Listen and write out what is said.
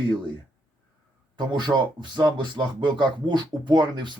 Тому що в замыслах был как муж упорный в.